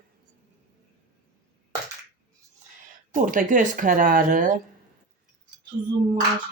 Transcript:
Burada göz kararı tuzum var.